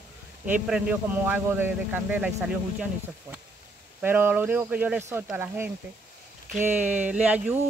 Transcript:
Y ahí prendió como algo de candela y salió huyendo y se fue. Pero lo único que yo le exhorto a la gente, que le ayude.